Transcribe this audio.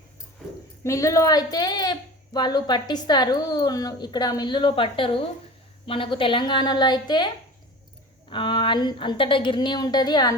మిల్లులో అయితే వాళ్ళు పట్టిస్తారు, ఇక్కడ మిల్లులో పట్టరు. మనకు తెలంగాణలో అయితే అంతటా గిర్నీ ఉంటుంది.